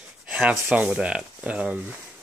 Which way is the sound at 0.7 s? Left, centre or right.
Centre.